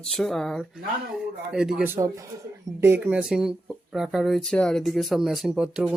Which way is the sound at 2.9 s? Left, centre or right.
Right.